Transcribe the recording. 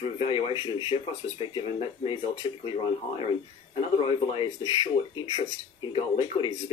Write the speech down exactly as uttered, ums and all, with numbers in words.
From a valuation and share price perspective, and that means they'll typically run higher. And another overlay is the short interest in gold equities.